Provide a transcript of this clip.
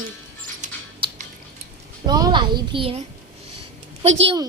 ลงหลาย EP นะ เมื่อกี้ผม